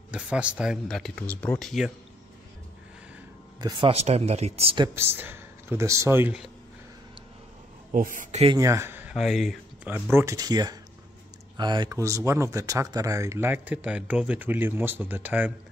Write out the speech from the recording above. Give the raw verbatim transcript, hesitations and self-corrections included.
The first time that it was brought here, the first time that it steps to the soil of Kenya, I, I brought it here. Uh, it was one of the truck that I liked it. I drove it really most of the time.